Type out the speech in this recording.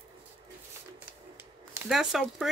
That's so pretty.